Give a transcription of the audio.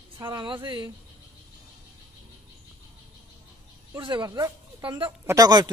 সারা মাসি। উঠছে এবার, দাও, টান দাও। ওটা কয়।